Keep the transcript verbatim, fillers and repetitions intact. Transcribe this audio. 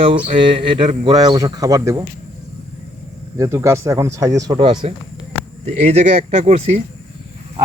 এটার গোড়ায় অবশ্য খাবার দেব, যেহেতু গাছ এখন সাইজে ছোটো আছে। তো এই জায়গায় একটা করছি।